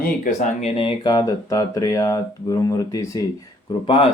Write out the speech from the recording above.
सांगेन एका दत्तात्रेया गुरुमूर्तीसी कृपा.